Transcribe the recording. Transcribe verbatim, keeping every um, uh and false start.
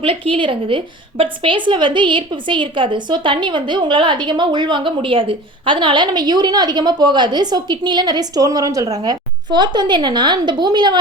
கீழே இறங்குது. பட் ஸ்பேஸில் வந்து ஈர்ப்பு விசை இருக்காது. ஸோ தண்ணி வந்து உங்களால் அதிகமாக உள்வாங்க முடியாது. அதனால நம்ம யூரினும் அதிகமாக போகாது. ஸோ கிட்னியில் நிறைய ஸ்டோன் வரும்னு சொல்கிறாங்க. ஃபோர்த் வந்து என்னன்னா, இந்த பூமியில்.